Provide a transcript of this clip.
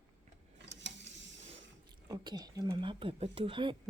โอเค เดี๋ยวมาม่าเปิดประตูให้